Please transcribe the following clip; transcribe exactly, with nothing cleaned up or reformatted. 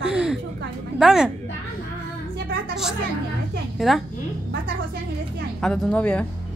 Dame. Siempre va a estar José Ángel este año. Mira. Va a estar José Ángel este año. Anda tu novia, ¿eh?